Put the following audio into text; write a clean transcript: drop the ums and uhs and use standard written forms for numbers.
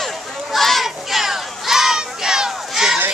Let's go! Let's go!